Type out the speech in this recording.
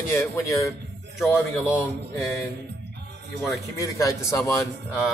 When you're driving along and you want to communicate to someone,